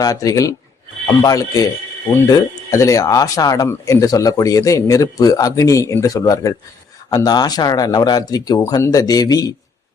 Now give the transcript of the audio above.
நவராத்திரிகள் அம்பாளுக்கு உண்டு. அதிலே ஆஷாடம் என்று சொல்லக்கூடியது நெருப்பு, அக்னி என்று சொல்வார்கள். அந்த ஆஷாட நவராத்திரிக்கு உகந்த தேவி.